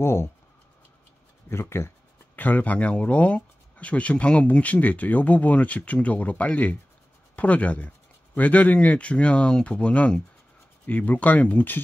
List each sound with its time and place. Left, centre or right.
0.0 s speech: left
1.5 s speech: left
2.3 s speech: left